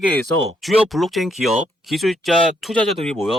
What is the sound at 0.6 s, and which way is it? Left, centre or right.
Speech, centre.